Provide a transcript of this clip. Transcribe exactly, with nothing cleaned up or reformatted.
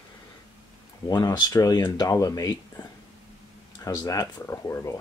One Australian dollar, mate. How's that for a horrible